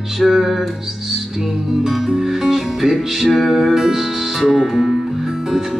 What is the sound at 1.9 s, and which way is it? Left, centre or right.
Music, centre.